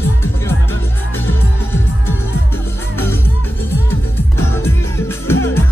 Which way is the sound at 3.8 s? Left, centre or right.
Centre.